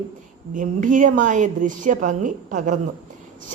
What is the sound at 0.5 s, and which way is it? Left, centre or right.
A woman's voice, right.